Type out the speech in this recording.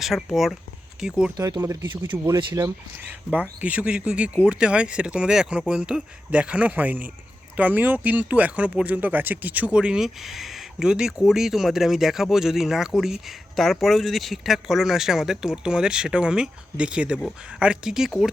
আসার পর কী করতে হয় তোমাদের কিছু কিছু বলেছিলাম, বা কিছু কিছু কী কী করতে হয় সেটা তোমাদের এখনও পর্যন্ত দেখানো হয়নি। তো আমিও কিন্তু এখনও পর্যন্ত গাছে কিছু করিনি। যদি করি তোমাদের আমি দেখাবো, যদি না করি তারপরেও যদি ঠিকঠাক ফলন আসে আমাদের, তো তোমাদের সেটাও আমি দেখিয়ে দেবো। আর কী কী।